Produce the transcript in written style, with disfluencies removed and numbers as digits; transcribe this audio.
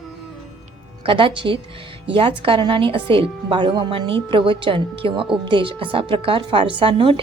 कदाचित याच कारणाने असेल, बाळूमामांनी प्रवचन किंवा उपदेश असा प्रकार फारसा न.